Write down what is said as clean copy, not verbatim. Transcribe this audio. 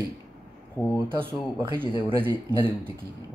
خو تاسو واقعي چې د ورځې نه دی اوده کېږي.